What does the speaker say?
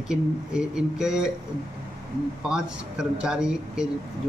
लेकिन इनके 5 कर्मचारी के जो।